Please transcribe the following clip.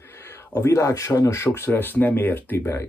A világ sajnos sokszor ezt nem érti meg.